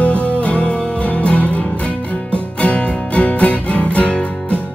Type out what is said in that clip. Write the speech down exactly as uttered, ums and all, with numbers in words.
(no speech)